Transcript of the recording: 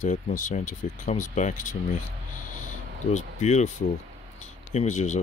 The Edmund Scientific comes back to me. Those beautiful images of